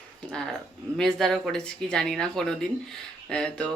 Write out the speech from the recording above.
আর মেজদারও করেছি কি জানি না কোনো দিন। তো।